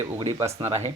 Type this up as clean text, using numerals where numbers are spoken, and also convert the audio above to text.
उघडीप असणार आहे.